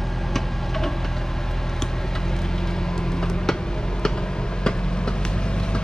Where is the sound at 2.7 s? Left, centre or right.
Centre.